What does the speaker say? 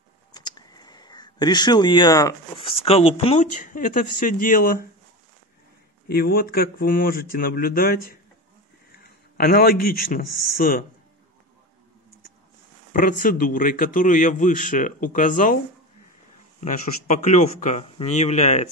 Решил я всколупнуть это все дело. И вот, как вы можете наблюдать, аналогично с процедурой, которую я выше указал, наша шпаклевка не является.